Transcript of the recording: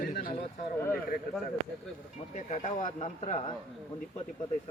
40,000 ಒಂದು ಎಕರೆ ಖರ್ಚಾಗುತ್ತೆ. ಮತ್ತೆ ಕಟಾವಾದ ನಂತರ ಒಂದು 20-25.